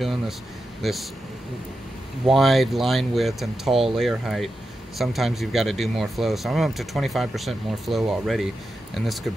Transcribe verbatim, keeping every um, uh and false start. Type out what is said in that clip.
Doing this, this wide line width and tall layer height, sometimes you've got to do more flow. So I'm up to twenty-five percent more flow already, and this could